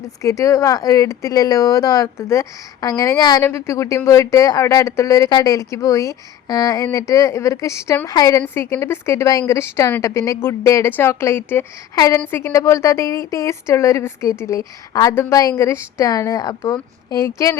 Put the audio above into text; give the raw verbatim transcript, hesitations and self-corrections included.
Biscuit എടുത്തില്ലല്ലോ എന്ന് ഓർത്തത്. അങ്ങനെ ഞാനും പിപ്പിക്കുട്ടിയും പോയിട്ട് അവിടെ അടുത്തുള്ളൊരു കടയിലേക്ക് പോയി. എന്നിട്ട് ഇവർക്ക് ഇഷ്ടം ഹൈഡ് ആൻഡ് സീക്കിന്റെ ബിസ്ക്കറ്റ് ഭയങ്കര ഇഷ്ടമാണ് കേട്ടോ. പിന്നെ ഗുഡ് ഡേയുടെ chocolate, hide and സീക്കിന്റെ പോലത്തെ അതേ ടേസ്റ്റുള്ളൊരു ബിസ്ക്കറ്റില്ലേ, അതും ഭയങ്കര ഇഷ്ടമാണ്. അപ്പോൾ എനിക്ക്.